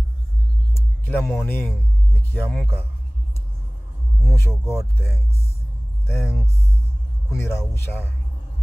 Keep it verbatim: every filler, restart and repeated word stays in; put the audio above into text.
Kila morning nikiamka, mushow God thanks. Thanks kunirausha.